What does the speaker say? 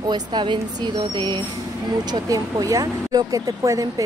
o está vencido de mucho tiempo ya. Lo que te pueden pedir.